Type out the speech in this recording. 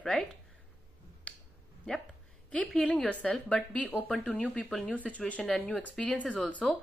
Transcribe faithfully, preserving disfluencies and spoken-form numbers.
Right? Yep. Keep healing yourself, but be open to new people, new situation and new experiences also.